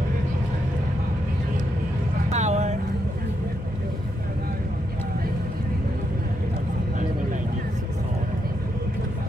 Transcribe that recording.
Bên này nhìn xịn sò.